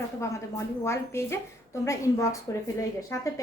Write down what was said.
অথবা আমাদের মলি ওয়ার্ল্ড পেজে তোমরা ইনবক্স করে ফেলো। এই যে সাথে।